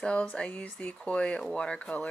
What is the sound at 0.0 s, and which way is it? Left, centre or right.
Speech, centre.